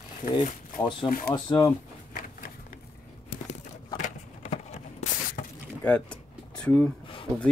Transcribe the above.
Okay, awesome, awesome. Got two of